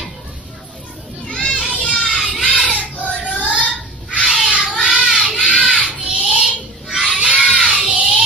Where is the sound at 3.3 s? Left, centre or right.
Right.